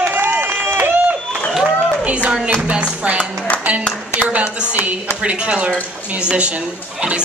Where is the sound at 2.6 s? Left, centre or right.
Right.